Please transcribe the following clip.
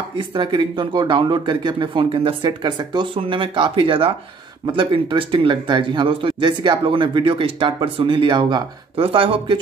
इस तरह के रिंगटोन को डाउनलोड करके अपने फोन के अंदर सेट कर सकते हो, सुनने में काफी ज्यादा मतलब इंटरेस्टिंग लगता है। जी हाँ दोस्तों, जैसे कि आप लोगों ने वीडियो के स्टार्ट पर सुन ही लिया होगा। तो दोस्तों I hope कि।